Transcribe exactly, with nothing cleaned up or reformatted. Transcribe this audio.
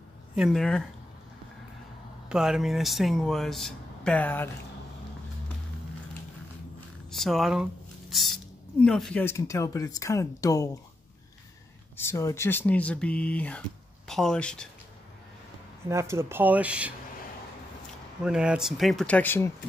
in there. But I mean, this thing was bad. So I don't know if you guys can tell, but it's kind of dull. So it just needs to be polished. And after the polish, we're gonna add some paint protection.